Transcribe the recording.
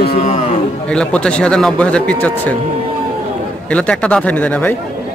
এগুলো 85,000 90,000 পিস চাচ্ছেন। এগুলো তো একটা দাঁত হয়নি তাই না ভাই?